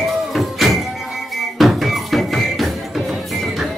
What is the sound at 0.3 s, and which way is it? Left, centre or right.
Music, centre.